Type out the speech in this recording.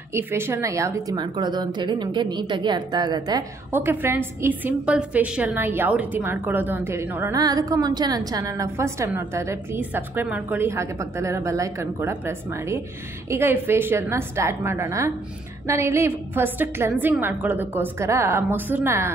ಈ ಫೇಶಿಯಲ್ನ ಯಾವ ರೀತಿ ಮಾಡ್ಕೊಳ್ಳೋದು ಅಂಥೇಳಿ ನಿಮಗೆ ನೀಟಾಗಿ ಅರ್ಥ ಆಗುತ್ತೆ. ಓಕೆ ಫ್ರೆಂಡ್ಸ್, ಈ ಸಿಂಪಲ್ ಫೇಶಿಯಲ್ನ ಯಾವ ರೀತಿ ಮಾಡ್ಕೊಳ್ಳೋದು ಅಂಥೇಳಿ ನೋಡೋಣ. ಅದಕ್ಕೂ ಮುಂಚೆ ನನ್ನ ಚಾನಲ್ನ ಫಸ್ಟ್ ಟೈಮ್ ನೋಡ್ತಾ ಇದ್ದರೆ ಪ್ಲೀಸ್ ಸಬ್ಸ್ಕ್ರೈಬ್ ಮಾಡ್ಕೊಳ್ಳಿ, ಹಾಗೆ ಪಕ್ಕದಲ್ಲಿರೋ ಬೆಲ್ಲೈಕನ್ ಕೂಡ ಪ್ರೆಸ್ ಮಾಡಿ. ಈಗ ಈ ಫೇಶಿಯಲ್ನ ಸ್ಟಾರ್ಟ್ ಮಾಡೋಣ. ನಾನಿಲ್ಲಿ ಫಸ್ಟ್ ಕ್ಲೆನ್ಸಿಂಗ್ ಮಾಡ್ಕೊಳ್ಳೋದಕ್ಕೋಸ್ಕರ ಮೊಸರನ್ನ